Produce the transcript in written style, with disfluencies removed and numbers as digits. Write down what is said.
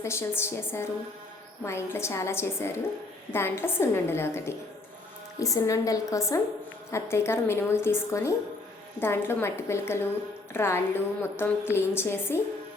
Specials చేశారు? మా ఇంట్లో చాలా చేశారు. దాంట్లో సున్నుండలు ఒకటి. ఈ సున్నుండల కోసం అత్తయ్య గారు మినుములు తీసుకొని దాంట్లో మట్టి పిలకలు, రాళ్ళు మొత్తం క్లీన్ చేసి.